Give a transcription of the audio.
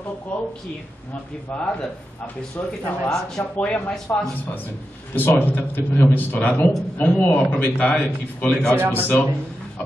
Protocolo que, numa privada, a pessoa que está lá te apoia mais fácil. Mais fácil. Pessoal, a gente está com o tempo realmente estourado. Vamos aproveitar que ficou legal a discussão.